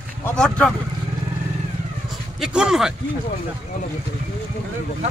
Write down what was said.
অভদ্ৰামি একো নহয়।